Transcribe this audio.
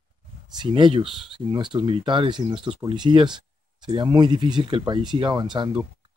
Sin ellos, sin nuestros militares, sin nuestros policías, sería muy difícil que el país siga avanzando.